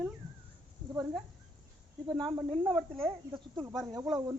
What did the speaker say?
இங்கே பாருங்க, இப்போ நாம் நின்ன இடத்துல இந்த சுத்துங்க பாருங்கள், எவ்வளோ.